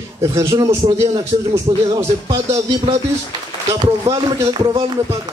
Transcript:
Ευχαριστώ την Ομοσπονδία, να ξέρετε, η Ομοσπονδία θα είμαστε πάντα δίπλα της, θα προβάλλουμε και θα την προβάλλουμε πάντα.